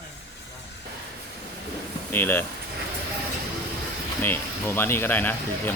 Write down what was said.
นี่เลย นี่โทรมานี่ก็ได้นะ CK.